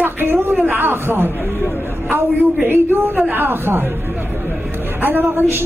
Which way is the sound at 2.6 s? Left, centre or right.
Right.